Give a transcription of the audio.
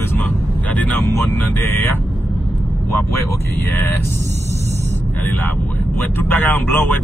Gade nan mòn nan dèyè a. W ap wè, ok, yes. Gade la pou wè. Ou wè tout bagay an blan, ou wè.